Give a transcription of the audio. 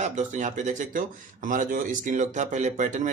अब दोस्तों यहाँ पे देख सकते हो हमारा जो स्क्रीन लॉक था पहले पैटर्न में।